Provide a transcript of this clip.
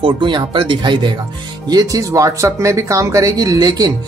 Photo यहाँ पर दिखाई देगा। ये चीज व्हाट्सएप में भी काम करेगी, लेकिन